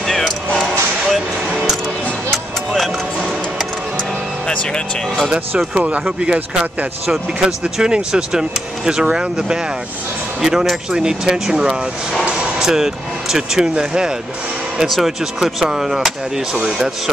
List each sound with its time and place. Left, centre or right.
0.0 s music: centre
2.3 s music: centre
4.5 s speech: centre
5.8 s speech: right
14.9 s speech: centre